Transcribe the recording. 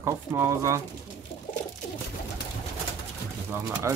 Kopfmauser. Das ist auch eine